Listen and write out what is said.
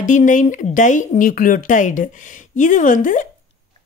Adenine tie nucleotide. இது வந்து